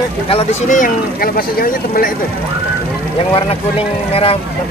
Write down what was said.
Kalau di sini yang kalau bahasa Jawanya tembelek itu, yang warna kuning merah.